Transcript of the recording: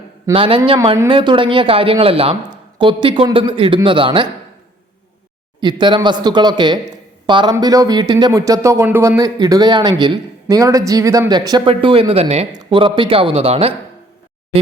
നനഞ്ഞ മണ്ണ് തുടങ്ങിയ കാര്യങ്ങളെല്ലാം കൊത്തിക്കൊണ്ട് ഇടുന്നതാണ്. ഇത്തരം വസ്തുക്കളൊക്കെ പറമ്പിലോ വീട്ടിന്റെ മുറ്റത്തോ കൊണ്ടുവന്ന് ഇടുകയാണെങ്കിൽ നിങ്ങളുടെ ജീവിതം രക്ഷപ്പെട്ടു എന്ന് തന്നെ ഉറപ്പിക്കാവുന്നതാണ്.